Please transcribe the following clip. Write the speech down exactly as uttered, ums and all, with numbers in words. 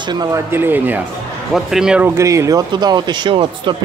Машинного отделения. Вот, к примеру, гриль. И вот туда вот еще вот сто.